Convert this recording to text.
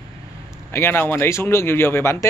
Anh em nào mà lấy số lượng nhiều nhiều về bán Tết.